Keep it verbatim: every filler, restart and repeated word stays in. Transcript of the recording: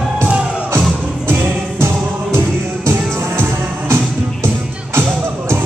Ready for a real good time.